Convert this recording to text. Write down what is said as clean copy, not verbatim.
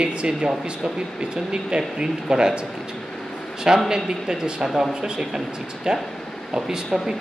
দেখছেন যে অফিস কপির পেছন দিকটায় প্রিন্ট করা আছে কিছু, সামনের দিকটা যে সাদা অংশ সেখানে চিঠিটা অফিস কপি।